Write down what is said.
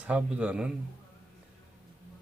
4보다는.